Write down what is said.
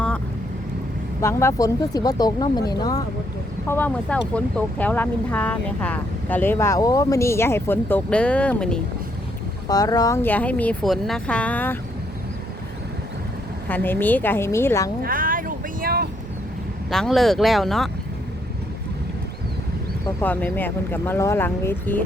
ะ หวังว่าฝนคือสิบ่ตกเนาะมื้อนี้เนาะ เพราะว่ามื้อเช้าฝนตกแถวรามอินทราเนี่ยค่ะ ก็เลยว่าโอ้มื้อนี้อย่าให้ฝนตกเด้อมื้อนี้ ขอร้องอย่าให้มีฝนนะคะ คันให้มีก็ให้มีหลัง ได้ลูกไปเยี่ยว หลังเลิกแล้วเนาะ พ่อๆ แม่ๆ เพิ่นก็มารอหลังเวที